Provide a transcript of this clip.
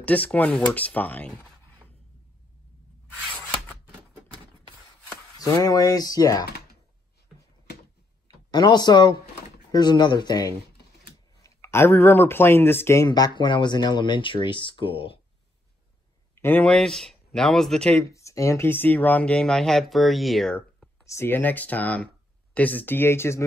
Disc 1 works fine. So anyways, yeah. And also, here's another thing. I remember playing this game back when I was in elementary school. Anyways, that was the tapes and PC ROM game I had for a year. See you next time. This is DH's.